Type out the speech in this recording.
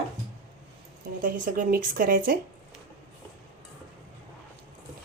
आणि आता हे सगळं मिक्स करायचं आहे.